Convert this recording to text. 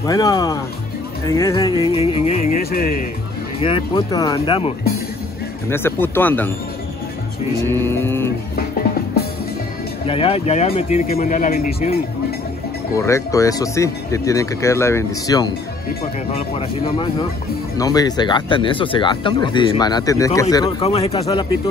Bueno, en ese punto andamos. En ese punto andan. Sí, sí. Ya me tiene que mandar la bendición. Correcto, eso sí, que tienen que caer la bendición. Sí, porque solo por así nomás, ¿no? No, hombre, y se gasta en eso, se gasta, hombre. No, pues sí. Imagínate, tenés que hacer. ¿Cómo se casó la Pitufina?